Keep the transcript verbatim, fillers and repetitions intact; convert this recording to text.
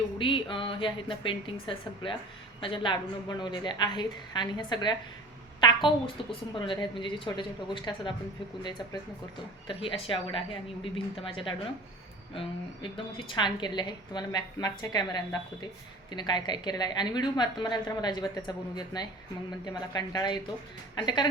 एवढी अं, हे आहेत ना पेंटिंग्स ह्या सगळ्या माझ्या लाडूनं बनवलेल्या आहेत आणि ह्या सगळ्या टाकाऊ वस्तूपासून बनवलेल्या आहेत. म्हणजे जे छोट्या छोट्या गोष्टी असतात, आपण फेकून द्यायचा प्रयत्न करतो, तर ही अशी आवड आहे. आणि एवढी भिंत माझ्या लाडूनं अं, एकदम अशी छान केलेली आहे. तुम्हाला मॅक मागच्या कॅमेऱ्याने दाखवते तिने काय काय केलेलं आहे. आणि व्हिडिओ मात्र म्हणाल तर मला अजिबात त्याचा बनवू देत नाही. मग म्हणते मला कंटाळा येतो आणि ते कारण.